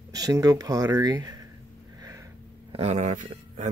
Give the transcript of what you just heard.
Shingo Pottery. I don't know. I